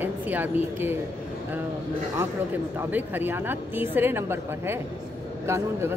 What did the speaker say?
NCRB के आंकड़ों के मुताबिक हरियाणा तीसरे नंबर पर है कानून व्यवस्था।